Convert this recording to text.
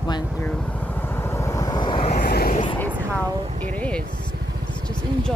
Went through. This is how it is. Just enjoy.